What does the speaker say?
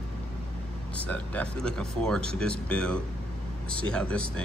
So definitely looking forward to this build. See how this thing